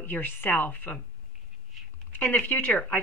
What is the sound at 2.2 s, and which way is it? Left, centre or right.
Speech, left.